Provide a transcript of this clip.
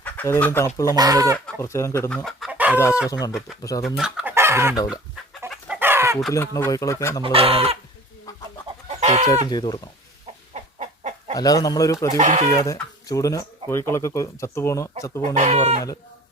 ഏതെങ്കിലും തണുപ്പുള്ള മണ്ണിലൊക്കെ കുറച്ച് നേരം കിടന്ന് ഒരു ആശ്വാസം കണ്ടെത്തും. പക്ഷെ അതൊന്നും ഇതിനുണ്ടാവില്ല. കൂട്ടിൽ നിൽക്കുന്ന കോഴികളൊക്കെ നമ്മൾ ഇതേമാതിരി തീർച്ചയായിട്ടും ചെയ്തു കൊടുക്കണം. അല്ലാതെ നമ്മളൊരു പ്രതിവിധിയും ചെയ്യാതെ ചൂടിന് കോഴികളൊക്കെ ചത്തുപോണു ചത്തുപോണു എന്ന് പറഞ്ഞാൽ.